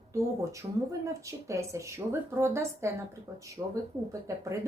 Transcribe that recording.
Того, чому ви навчитеся, що ви продасте, наприклад, що ви купите, придбаєте.